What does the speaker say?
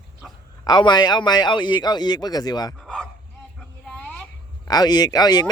เอาใหม่ เอาใหม่ เอาอีก เอาอีก มันก็สิว่า เอาอีก เอาอีก